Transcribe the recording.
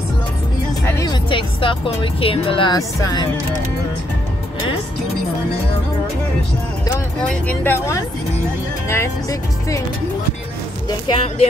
I didn't even take stock when we came the last time. Eh? Don't in that one? Nice big thing. They can't. They